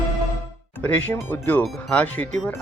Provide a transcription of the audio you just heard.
रेशीम उद्योग हा शेतीवर.